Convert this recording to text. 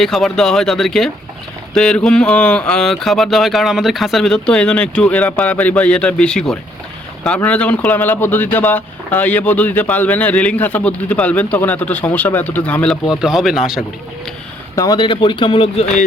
খাবার দেওয়া হয় তাদেরকে। তো এরকম খাবার দেওয়া হয় কারণ আমাদের খাঁচার ভিতর তো এই জন্য একটু এরা পারাপারি বা ইয়েটা বেশি করে। তা আপনারা যখন খোলামেলা পদ্ধতিতে বা ইয়ে পদ্ধতিতে পালবেন, রেলিং খাঁচা পদ্ধতিতে পালবেন, তখন এতটা সমস্যা বা এতটা ঝামেলা পোহাতে হবে না আশা করি। তো আমাদের এটা পরীক্ষামূলক।